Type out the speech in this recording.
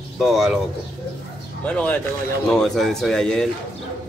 Todo loco. Bueno, este no llamo. No, ese de ayer.